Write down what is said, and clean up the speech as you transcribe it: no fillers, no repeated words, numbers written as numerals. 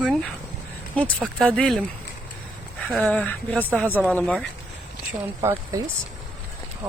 Bugün mutfakta değilim. Biraz daha zamanım var. Şu an parktayız.